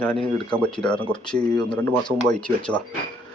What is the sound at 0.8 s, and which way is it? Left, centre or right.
Speech, centre.